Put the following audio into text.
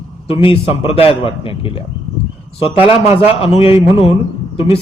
तुम्ही संप्रदायात वाटण्या केल्या. स्वतःला माझा अनुयायी म्हणून तुम्ही.